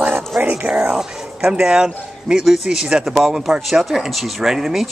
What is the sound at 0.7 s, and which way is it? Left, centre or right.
Speech, centre.